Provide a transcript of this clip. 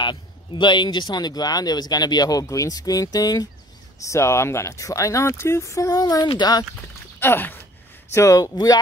laying just on the ground. There was gonna be a whole green screen thing. So I'm gonna try not to fall and die. So we